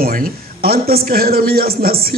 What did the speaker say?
Antes que Jeremías naciera.